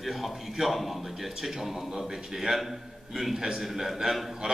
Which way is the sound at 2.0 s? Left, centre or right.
Centre.